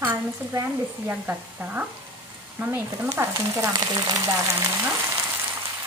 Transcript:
හාල් මැසි ග්‍රෑම් 200ක් ගත්තා. මම ඒකටම කරපිංච රම්ප ටිකකුත් දාගන්නවා.